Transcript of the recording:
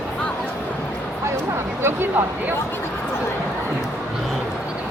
아, 영상 안 돼요? 여기도 안 돼요?